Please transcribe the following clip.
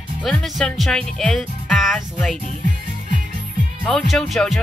Little Miss Sunshine is as Lady. Mojo Jojo.